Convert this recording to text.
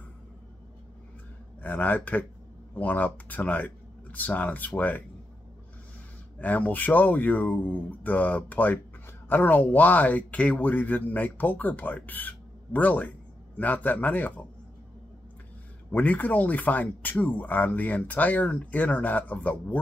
And I picked one up tonight. It's on its way. And we'll show you the pipe. I don't know why Kaywoodie didn't make poker pipes. Really, not that many of them. When you could only find two on the entire internet of the world.